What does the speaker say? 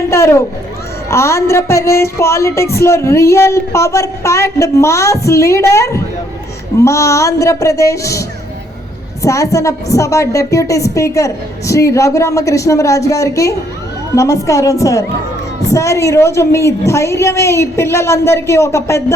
అంటారు. ఆంధ్రప్రదేశ్ పాలిటిక్స్లో real power packed mass leader మా ఆంధ్రప్రదేశ్ శాసనసభ డిప్యూటీ స్పీకర్ శ్రీ రఘురామకృష్ణంరాజు గారికి నమస్కారం సార్. సార్, ఈరోజు మీ ధైర్యమే ఈ పిల్లలందరికీ ఒక పెద్ద